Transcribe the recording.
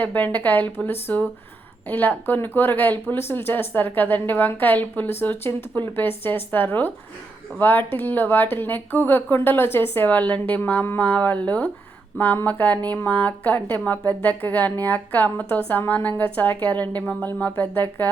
బెండకాయల పులుసు, ఇలా కొన్ని కూరగాయల పులుసులు చేస్తారు కదండి. వంకాయల పులుసు, చింతపులుపు వేసి చేస్తారు. వాటిల్ని ఎక్కువగా కుండలో చేసేవాళ్ళండి మా అమ్మ వాళ్ళు. మా అమ్మ కానీ మా అక్క అంటే మా పెద్దక్క కానీ, అక్క అమ్మతో సమానంగా చాకారండి మమ్మల్ని మా పెద్దక్క.